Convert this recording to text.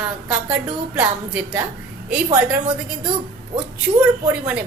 কাকাডু plum যেটা, এই ফলটার মধ্যে কিন্তু প্রচুর পরিমাণে